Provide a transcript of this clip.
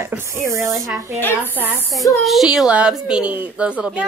You're really happy about that thing. She loves beanie, those little beanie.